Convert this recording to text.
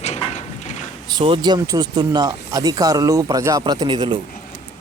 చోద్యం చూస్తున్న అధికారులు, ప్రజాప్రతినిధులు.